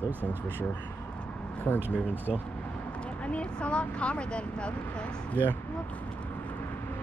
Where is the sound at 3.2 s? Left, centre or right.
Left.